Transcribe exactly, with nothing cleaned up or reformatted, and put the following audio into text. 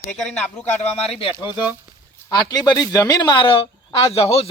તે કરીને આબરૂ કાઢવા મારી બેઠો છો. આટલી બધી જમીન મારો આ જહો.